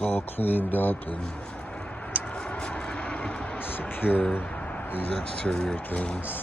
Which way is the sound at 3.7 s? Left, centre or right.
Left.